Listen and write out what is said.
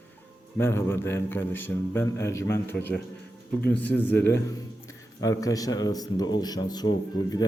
Merhaba değerli kardeşlerim, ben Ercüment Hoca. Bugün sizlere arkadaşlar arasında oluşan soğukluğu gidermek